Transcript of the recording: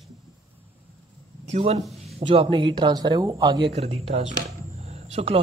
Q1 जो आपने heat transfer है वो आगे कर दी ट्रांसफर। सो।